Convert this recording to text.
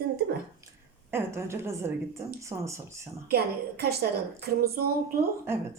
Değil mi? Evet, önce lazere gittim, sonra Solusyon'a. Yani kaşların kırmızı oldu. Evet.